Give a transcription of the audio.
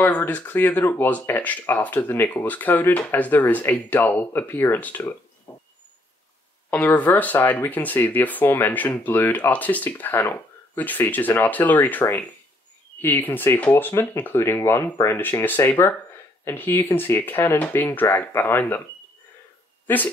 However, it is clear that it was etched after the nickel was coated, as there is a dull appearance to it. On the reverse side, we can see the aforementioned blued artistic panel, which features an artillery train. Here you can see horsemen, including one brandishing a saber, and here you can see a cannon being dragged behind them. This